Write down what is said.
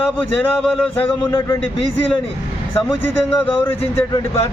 జనాభాలో సగం ఉన్నటువంటి బీసీలని సముచితంగా గౌరవించేటువంటి పార్టీ.